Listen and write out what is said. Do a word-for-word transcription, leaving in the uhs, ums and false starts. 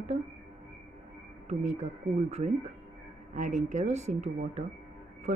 To make a cool drink, adding kerosene to water.